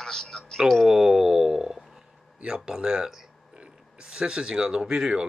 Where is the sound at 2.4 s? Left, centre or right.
Centre.